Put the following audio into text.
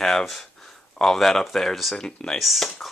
Have all of that up there, just a nice